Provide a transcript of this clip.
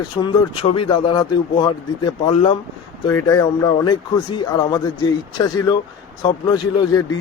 সুন্দর ছবি দাদার হাতে উপহার দিতে পারলাম, তো এটাই আমরা অনেক খুশি। আর আমাদের যে ইচ্ছা ছিল, স্বপ্ন ছিল যে।